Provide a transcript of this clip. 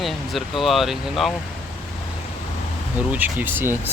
Дзеркала оригінал, ручки всі.